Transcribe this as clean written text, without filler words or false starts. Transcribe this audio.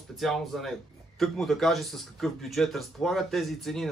Специално за него. Тъкмо да каже с какъв бюджет разполага, тези цени.